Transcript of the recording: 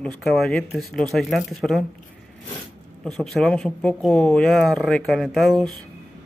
Los caballetes, los aislantes, perdón. Los observamos un poco ya recalentados.